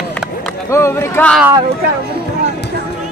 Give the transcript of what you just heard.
Vou brincar, eu quero brincar.